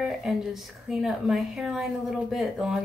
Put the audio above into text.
And just clean up my hairline a little bit. The longer